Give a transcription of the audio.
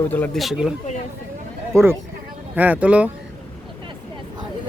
ছবি তোলার দৃশ্যগুলো পুরুক। হ্যাঁ তোলো।